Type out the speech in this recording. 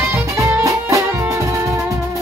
(no speech)